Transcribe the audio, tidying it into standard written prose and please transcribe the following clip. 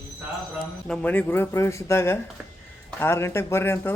ನಮ್ಮ ಮನೆ ಗೃಹ ಪ್ರವೇಶ ಇದ್ದಾಗ 6 ಗಂಟೆಗೆ ಬರ್ರಿ ಅಂತಂದ್ರೆ.